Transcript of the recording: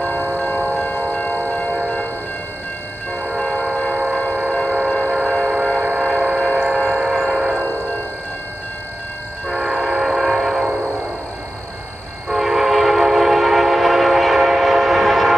(no speech)